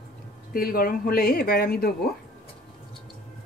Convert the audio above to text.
তেল গরম হলে এবার আমি দেবো।